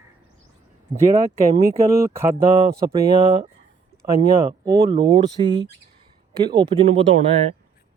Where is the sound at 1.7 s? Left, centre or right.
Centre.